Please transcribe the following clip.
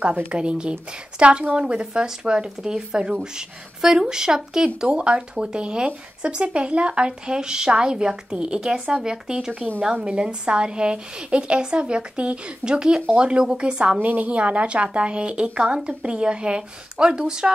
Cover करेंगे। Starting on with the first word of the day, farouche. Farouche शब्द के दो अर्थ होते हैं। सबसे पहला अर्थ है शाय व्यक्ति, एक ऐसा व्यक्ति जो कि न मिलनसार है, एक ऐसा व्यक्ति जो कि और लोगों के सामने नहीं आना चाहता है, एकांत प्रिय है। और दूसरा